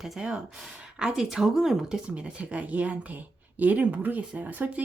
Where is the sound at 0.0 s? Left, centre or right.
Centre.